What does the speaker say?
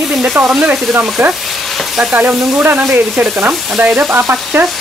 ഇതിന്റെ തുറന്ന് വെച്ചിട്ട് നമുക്ക് തക്കാളി ഒന്നും കൂടെ ഒന്ന് വേവിച്ചെടുക്കണം. അതായത് ആ പച്ച